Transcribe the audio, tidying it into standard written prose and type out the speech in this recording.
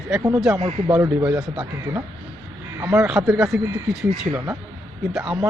এখনও যে আমার খুব ভালো ডিভাইস আছে তা কিন্তু না, আমার হাতের কাছে কিন্তু কিছুই ছিল না, কিন্তু আমার।